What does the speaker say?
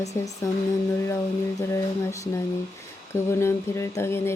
셀 수 없는 놀라운 일들을 행하시나니 그분은 비를 땅에.